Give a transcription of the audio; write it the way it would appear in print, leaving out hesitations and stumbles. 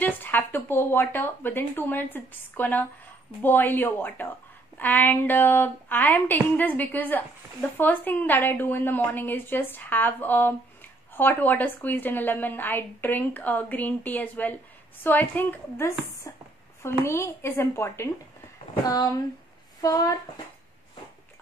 Just have to pour water. Within 2 minutes it's gonna boil your water. And I am taking this because the first thing that I do in the morning is just have a hot water squeezed in a lemon. I drink green tea as well. So I think this for me is important. For